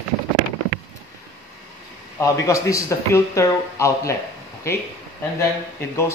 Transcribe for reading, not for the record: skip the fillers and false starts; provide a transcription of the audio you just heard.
Because this is the filter outlet, okay? And then it goes